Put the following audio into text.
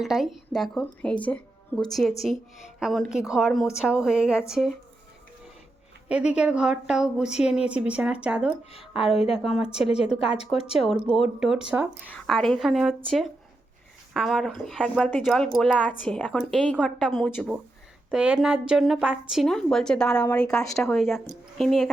টাই দেখো এই যে গুছিয়েছি, এমনকি ঘর মোছাও হয়ে গেছে। এদিকের ঘরটাও গুছিয়ে নিয়েছি, বিছানার চাদর। আর ওই দেখো আমার ছেলে যেহেতু কাজ করছে, ওর বোর্ড টোর্ড সব। আর এখানে হচ্ছে আমার এক বালতি জল গোলা আছে, এখন এই ঘরটা মুছবো। তো এনার জন্য পাচ্ছি না, বলছে দাঁড়াও আমার এই কাজটা হয়ে যাক। ইনি।